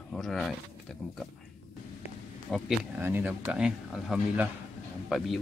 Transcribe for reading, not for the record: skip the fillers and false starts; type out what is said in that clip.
Alright, kita akan buka. Okey, ni dah buka eh. Alhamdulillah, 4 biji.